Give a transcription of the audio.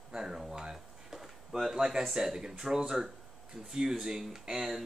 I don't know why. But like I said, the controls are confusing, and